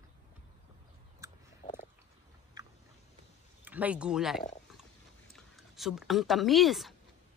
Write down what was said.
May gulay. So, ang tamis.